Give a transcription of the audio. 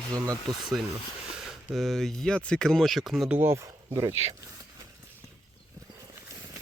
Занадто сильно. Я цей килимочок надував, до речі.